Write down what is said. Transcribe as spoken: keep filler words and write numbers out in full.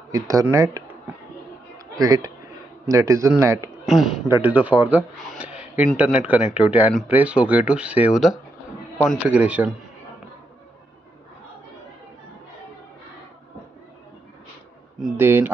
Ethernet eight, that is the N A T, that is the for the internet connectivity, and press OK to save the configuration. Then.